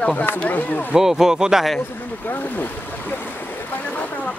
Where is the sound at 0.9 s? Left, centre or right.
Centre.